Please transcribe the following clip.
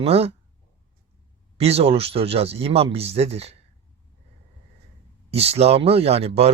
Biz oluşturacağız. İman bizdedir. İslam'ı yani.